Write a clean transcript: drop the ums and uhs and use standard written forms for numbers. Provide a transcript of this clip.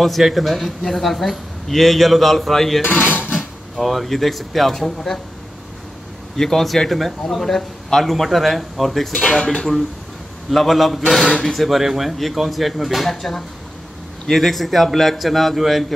कौन सी आइटम है? येलो दाल फ्राई। ये येलो दाल फ्राई है। और ये देख सकते हैं आपको। मटर। ये कौन सी आइटम है? आलू मटर। आलू मटर है। और देख सकते हैं आप बिल्कुल लबालब जो है ग्रेवी से भरे हुए हैं। ये कौन सी आइटम है भैया? ब्लैक चना। ये देख सकते हैं आप ब्लैक चना जो है इनके।